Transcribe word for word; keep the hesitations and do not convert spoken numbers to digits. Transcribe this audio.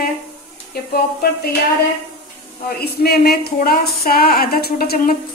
ये प्रॉपर तैयार है। और इसमें मैं थोड़ा सा आधा छोटा चम्मच।